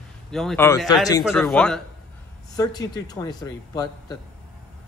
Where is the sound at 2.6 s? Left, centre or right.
Centre.